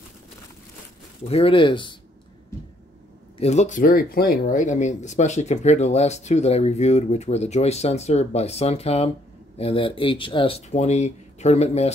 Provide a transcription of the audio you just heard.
Well, here it is. It looks very plain, right? I mean, especially compared to the last two that I reviewed, which were the Joy Sensor by Suncom and that HS20 Tournament